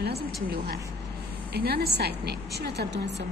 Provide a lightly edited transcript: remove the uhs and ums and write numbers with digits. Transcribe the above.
لازم تملوها. هنا ال site name، شنو تردون تسمون؟